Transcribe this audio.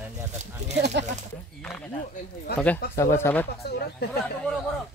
Oke, sahabat-sahabat.